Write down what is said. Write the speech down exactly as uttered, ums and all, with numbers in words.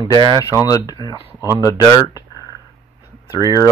Dash on the on the dirt. Three-year.